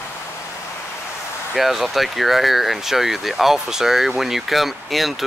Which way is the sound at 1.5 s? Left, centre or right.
Centre.